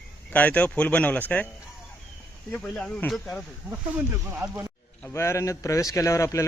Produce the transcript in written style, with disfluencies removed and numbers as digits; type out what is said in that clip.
काय तर फुल बनवलास काय? हे पहिले आम्ही उद्योग करत होतो. मस्त बनते पण आज. अभयारण्यात प्रवेश केल्यावर आपल्याला.